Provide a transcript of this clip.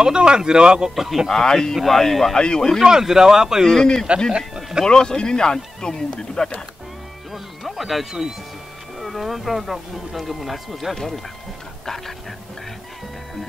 Kutowanzira wako. Aiwa, aiwa, aiwa. Kutowanzira wako iwe. Inini Boloso, inini handitomude, ndoda Taka. Zvinongoda choice. Unotoda kutange munhu asikuziva zvari.